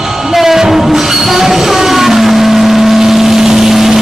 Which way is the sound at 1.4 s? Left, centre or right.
Centre.